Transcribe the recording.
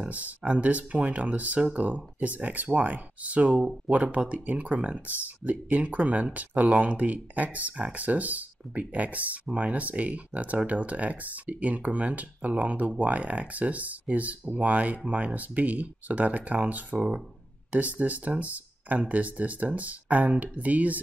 And this point on the circle is xy. So what about the increments? The increment along the x-axis would be x minus a, that's our delta x. The increment along the y-axis is y minus b, so that accounts for this distance and this distance. And these